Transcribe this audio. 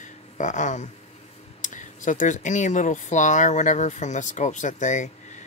But, so if there's any little flaw or whatever from the sculpts that they